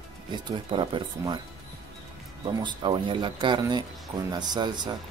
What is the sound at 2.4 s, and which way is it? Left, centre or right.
Speech, centre.